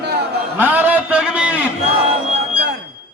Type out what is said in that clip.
নারে তাকবীর।